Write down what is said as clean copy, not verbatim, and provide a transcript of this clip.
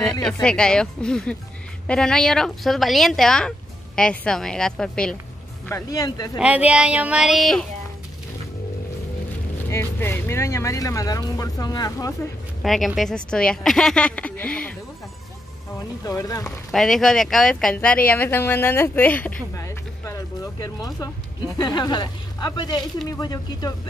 Se cayó. Pero no lloró. Sos valiente, ¿va? Eso, me gas por pila. Valiente. El día, doña Mari. Mira, doña Mari le mandaron un bolsón a José. Para que empiece a estudiar. ¿Te gusta? Está bonito, ¿verdad? Pues dijo, de acabo de descansar y ya me están mandando a estudiar. Va, esto es para el bodoque hermoso. Ah, pues ya hice mi bodoquito.